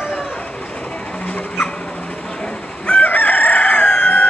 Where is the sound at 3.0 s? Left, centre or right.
Left.